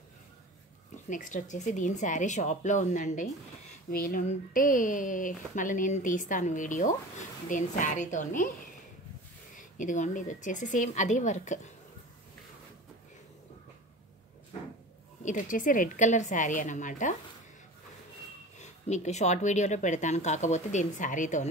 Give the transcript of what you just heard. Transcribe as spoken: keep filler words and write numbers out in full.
Next వచ్చేసి దీని శారీ షాప్లో ఉందండి, వీలుంటే మళ్ళీ నేను తీస్తాను వీడియో దీని శారీతోని. ఇదిగోండి, ఇది వచ్చేసి సేమ్ అదే వర్క్. ఇది వచ్చేసి రెడ్ కలర్ శారీ అన్నమాట. మీకు షార్ట్ వీడియోలో పెడతాను, కాకపోతే దీని శారీతోనే.